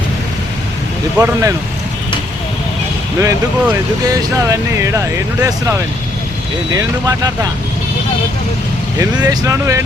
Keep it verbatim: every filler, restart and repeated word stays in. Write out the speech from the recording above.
Reporter నేను. నువ్వు ఎందుకు ఎందుకు చేసినావు అవన్నీ? ఏడా ఎన్ను చేస్తున్నావు అవన్నీ? ఏ- నేను ఎందుకు మాట్లాడతా? ఎందుకు చేసినావు నువ్వు?